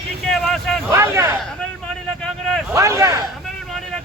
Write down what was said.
K Vasan. Tamil மாநில காங்கிரஸ். தமிழ் மாநில.